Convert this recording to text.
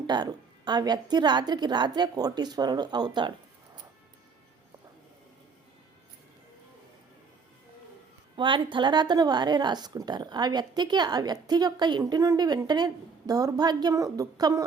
ఆ వ్యక్తి రాత్రికి రాత్రే కోటీశ్వరుడు అవుతాడు. వారి తలరాతను వారే రాసుకుంటారు. ఆ వ్యక్తికి ఆ వ్యక్తి యొక్క ఇంటి నుండి వెంటనే దౌర్భాగ్యము, దుఃఖము,